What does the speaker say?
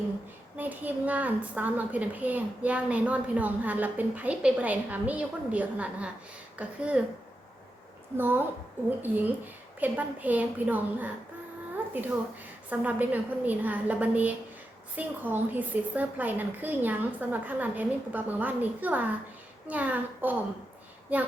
ในทีมงานสาวน้อยเพชรบ้านแพงอย่างแน่นอนพี่น้องนะคะและเป็นไผไปบ่ได้นะคะมีอยู่คนเดียวเท่านั้นนะคะก็คือ น้องอุ๋งอิ๋งเพชรบ้านแพงพี่น้องนะคะป๊าดติโทสำหรับเด็กน้อยคนนี้นะคะและบัดนี้สิ่งของที่สิเซอร์ไพรส์นั่นคือหยังสำหรับทางนั้นแอดมินปุบปับเมื่อวานนี้คือว่าย่างอ้อม ย่าง